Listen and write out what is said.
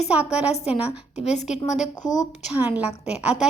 साखर असते ना, ती बिस्किटमध्ये खूप छान लागते. आता.